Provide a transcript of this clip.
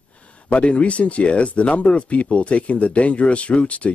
But in recent years, the number of people taking the dangerous route to